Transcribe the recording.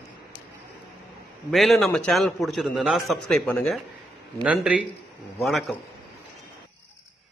மேலும் நம்ம சேனல் பிடிச்சிருந்ததுன்னா சப்ஸ்கிரைப் பண்ணுங்க. நன்றி, வணக்கம்.